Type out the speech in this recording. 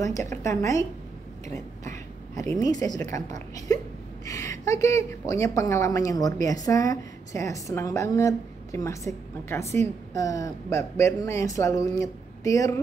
Pulang Jakarta naik kereta. Hari ini saya sudah kantor. Oke, pokoknya pengalaman yang luar biasa. Saya senang banget. Terima kasih Mbak Berna yang selalu nyetir.